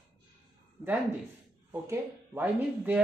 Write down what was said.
than this. Okay, why means they